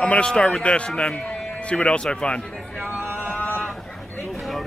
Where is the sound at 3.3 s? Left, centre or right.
Left.